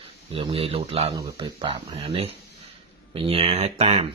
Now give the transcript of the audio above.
វាងាយលូតឡើងវាពេប៉ាបហើយអានេះបញ្ញាឲ្យតាម។